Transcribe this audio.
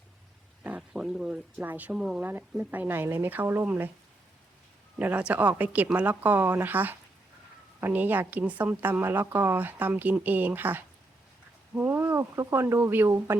ตากฝนอยู่หลายชั่วโมงแล้วเนี่ยไม่ไปไหนเลยไม่เข้าร่มเลย เดี๋ยวเราจะออกไปเก็บมะละกอนะคะ วันนี้อยากกินส้มตำมะละกอตำกินเองค่ะ โอ้ทุกคนดูวิวบรร